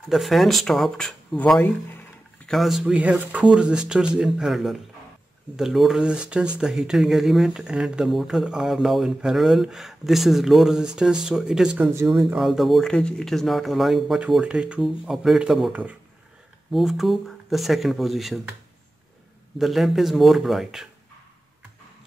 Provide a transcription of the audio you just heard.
The fan stopped. Why? Because we have two resistors in parallel. The load resistance, the heating element and the motor are now in parallel. This is low resistance, so it is consuming all the voltage. It is not allowing much voltage to operate the motor. Move to the second position. The lamp is more bright.